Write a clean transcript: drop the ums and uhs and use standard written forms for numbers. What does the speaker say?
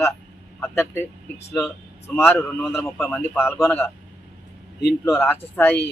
అథ్లెటిక్స్లో సుమారు 230 మంది పాల్గొనగా దీంట్లో రాష్ట్ర స్థాయి.